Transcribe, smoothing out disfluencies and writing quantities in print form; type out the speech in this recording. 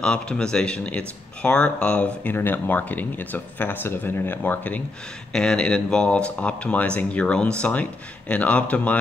Optimization, it's part of internet marketing. It's a facet of internet marketing, and it involves optimizing your own site and